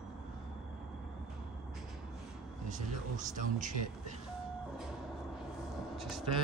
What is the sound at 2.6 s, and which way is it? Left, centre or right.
Speech, right.